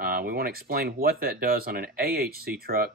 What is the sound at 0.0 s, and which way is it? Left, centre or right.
Speech, right.